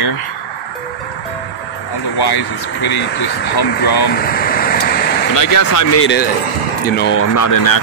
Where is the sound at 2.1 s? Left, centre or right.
Left.